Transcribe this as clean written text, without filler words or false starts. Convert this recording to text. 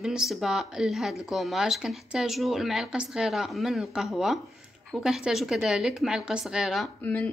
بالنسبة لهاد الكوماج كنحتاجو المعلقة صغيرة من القهوة، وكنحتاجو كذلك معلقه صغيرة من.